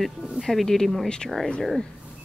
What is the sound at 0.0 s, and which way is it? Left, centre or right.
Speech, centre.